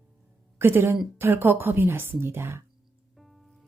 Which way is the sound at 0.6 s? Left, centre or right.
Right.